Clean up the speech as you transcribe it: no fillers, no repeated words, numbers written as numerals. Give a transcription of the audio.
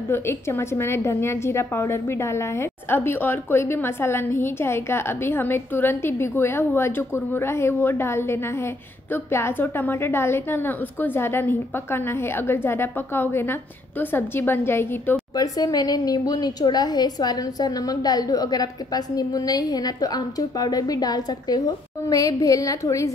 तो 1 चम्मच मैंने धनिया जीरा पाउडर भी डाला है। अभी और कोई भी मसाला नहीं जाएगा। अभी हमें तुरंत ही भिगोया हुआ जो कुरमुरा है वो डाल देना है। तो प्याज और टमाटर डाले था ना, उसको ज़्यादा नहीं पकाना है। अगर ज़्यादा पकाओगे ना तो सब्जी बन जाएगी। तो ऊपर से मैंने नींबू निचोड़ा है, स्वाद अनुसार नमक डाल दो। अगर आपके पास नींबू नहीं है ना तो आमचूर पाउडर भी डाल सकते हो। तो मैं भेल ना थोड़ी